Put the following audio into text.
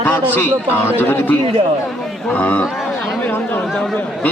পাচ্ছি যথারীতি।